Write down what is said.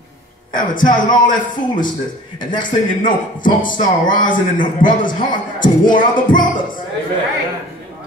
Advertising all that foolishness. And next thing you know, thoughts start rising in the brother's heart toward other brothers. Amen.